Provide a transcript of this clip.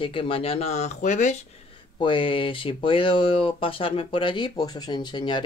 Así que mañana jueves, pues si puedo pasarme por allí, pues os enseñaré.